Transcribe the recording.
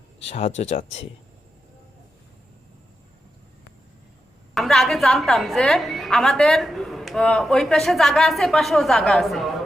সাহায্য চাচ্ছি। আমরা আগে জানতাম যে আমাদের ওই পাশে জায়গা আছে, পাশেও জায়গা আছে।